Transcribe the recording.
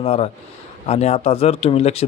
आहे. आणि आता जर तुम्ही लक्ष.